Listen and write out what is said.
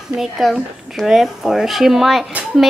Make her drip, or she might make.